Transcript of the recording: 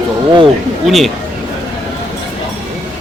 오, 우니.